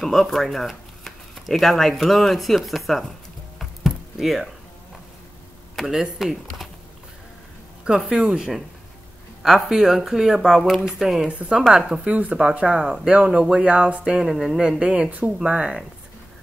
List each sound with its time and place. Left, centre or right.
0.0 s speech: centre
3.5 s a sound: centre
5.9 s speech: centre
8.1 s speech: centre
11.2 s speech: centre
12.0 s speech: right
14.2 s speech: centre
14.6 s speech: centre